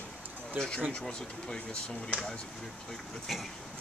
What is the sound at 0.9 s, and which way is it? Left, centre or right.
Speech, centre.